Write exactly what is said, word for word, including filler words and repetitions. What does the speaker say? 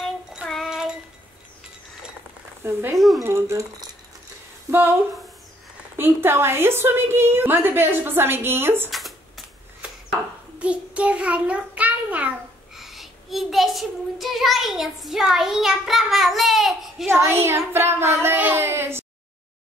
Também não muda. Bom, então é isso, amiguinho. Mande beijo pros amiguinhos. Se inscreva no canal. E deixe muitos joinhas. Joinha pra valer! Joinha pra Joinha pra valer! valer!